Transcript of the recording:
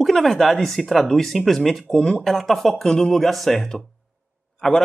O que na verdade se traduz simplesmente como ela está focando no lugar certo. Agora,